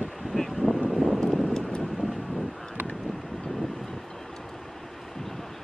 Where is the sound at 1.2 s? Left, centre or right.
Centre.